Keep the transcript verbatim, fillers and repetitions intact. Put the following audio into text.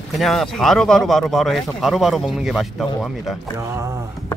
그냥 바로 바로 바로 바로 해서 바로 바로 먹는 게 맛있다고 합니다. 야.